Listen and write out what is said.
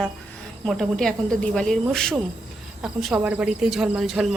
মোটামুটি এখন তো দিওয়ালির মরশুম, এখন সবার বাড়িতেই ঝলমল ঝলমল।